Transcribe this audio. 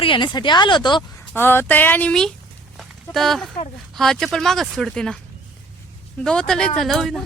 घेण्यासाठी आलो होतो तय आणि मी. तर हा चप्पल मागच सोडते ना, गवत लय झालं होई ना.